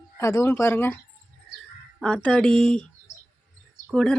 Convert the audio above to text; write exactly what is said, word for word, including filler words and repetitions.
அதுவும் பாருங்கள், ஆத்தாடி கூட.